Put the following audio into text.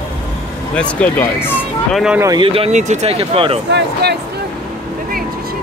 Let's go, guys. No, no, no, you don't need to take a photo. Guys, guys, look.